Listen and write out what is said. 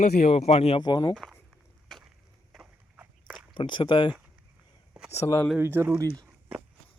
નથી હવે પાણી આપવાનું, પણ છતાંય સલાહ લેવી જરૂરી.